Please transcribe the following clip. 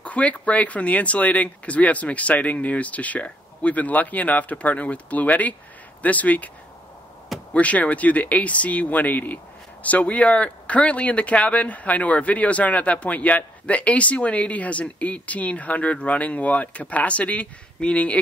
Quick break from the insulating because we have some exciting news to share. We've been lucky enough to partner with Bluetti. This week, we're sharing with you the AC180. So we are currently in the cabin. I know our videos aren't at that point yet. The AC180 has an 1800 running watt capacity, meaning it